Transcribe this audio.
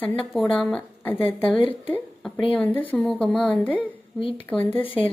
சண்டை போடாமல் அதை தவிர்த்து அப்படியே வந்து சுமூகமாக வந்து வீட்டுக்கு வந்து.